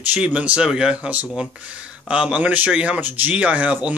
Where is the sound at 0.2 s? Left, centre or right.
Centre.